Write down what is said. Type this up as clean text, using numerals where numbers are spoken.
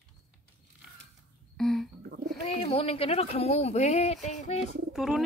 Weh, mau ning kene ora gelem ngombe, wis. Turun.